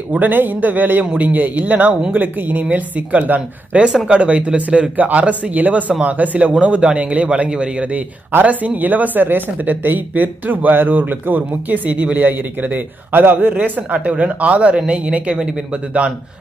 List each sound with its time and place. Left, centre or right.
0.2 s speech: right
6.5 s speech: right
8.5 s speech: right
13.9 s speech: right